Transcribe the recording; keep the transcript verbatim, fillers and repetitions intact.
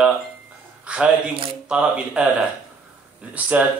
خادم طرب الآلة الأستاذ.